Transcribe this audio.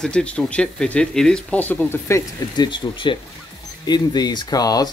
The digital chip fitted. It is possible to fit a digital chip in these cars.